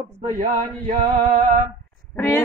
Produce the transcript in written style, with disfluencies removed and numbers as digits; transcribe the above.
Обстояния.